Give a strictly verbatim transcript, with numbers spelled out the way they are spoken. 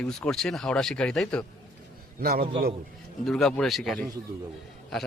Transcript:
Use করছেন হাওড়া শিকারি, তাই তো? না, আমরা দুর্গাপুর। দুর্গাপুরের শিকারি। আসানসোল দুর্গাপুর।